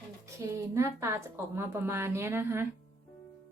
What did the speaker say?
โอเค หน้าตาจะออกมาประมาณนี้นะคะ